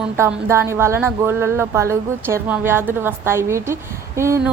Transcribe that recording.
ఉంటాం. దాని వలన గోళ్ళలో పలుగు, చర్మ వ్యాధులు వస్తాయి. వీటి.